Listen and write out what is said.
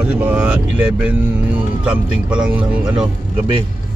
Kasi mga 11 something pa lang ng ano, gabi.